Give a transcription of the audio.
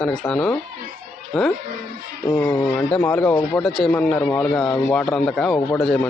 స్నానం? ఆ? అంటే మామూలుగా ఒక పూట చేయమన్నారు, మామూలుగా వాటర్ అందక ఒక పూట చేయమన్నారు.